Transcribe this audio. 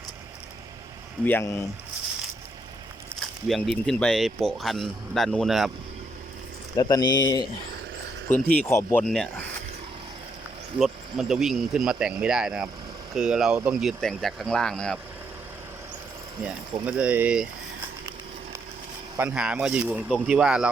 เหวี่ยงดินขึ้นไปโปะคันด้านนู้นนะครับ แล้วตอนนี้ พื้นที่ขอบบนเนี่ย รถมันจะวิ่งขึ้นมาแต่งไม่ได้นะครับ คือเราต้องยืนแต่งจากข้างล่างนะครับ เนี่ยผมก็เลย ปัญหามันก็จะอยู่ตรงที่ว่าเรา